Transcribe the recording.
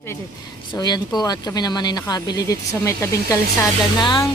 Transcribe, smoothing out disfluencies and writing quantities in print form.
So yan po, at kami naman ay nakabili dito sa may tabing kalsada ng